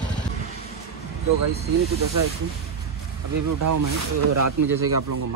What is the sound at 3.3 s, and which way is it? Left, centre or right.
Speech, right.